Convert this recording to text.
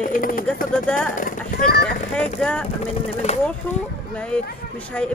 ان جسده ده حاجة من روحه، مش.